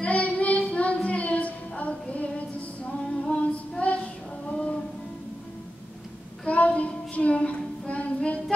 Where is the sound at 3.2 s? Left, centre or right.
Centre.